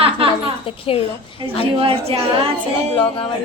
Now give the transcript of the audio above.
थोडा वेळ तिथं खेळलो. आणि ब्लॉग आवडला.